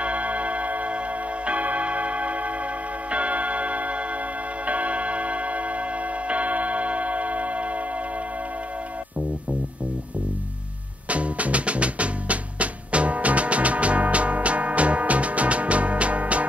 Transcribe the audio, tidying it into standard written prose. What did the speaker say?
(no speech)